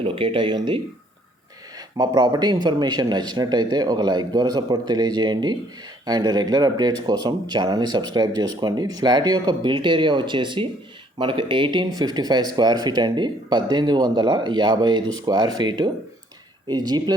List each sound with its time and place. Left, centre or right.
0.0 s speech: right
2.0 s speech: centre